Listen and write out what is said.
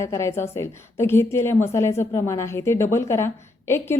करायचा असेल तर घेतलेल्या मसाल्याचं प्रमाण आहे ते डबल करा. 1 किलो.